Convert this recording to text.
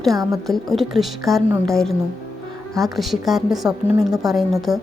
ഗ്രാമത്തിൽ ഒരു കൃഷിക്കാരനുണ്ടായിരുന്നു. ആ കൃഷിക്കാരന്റെ സ്വപ്നം എന്ന് പറയുന്നത്.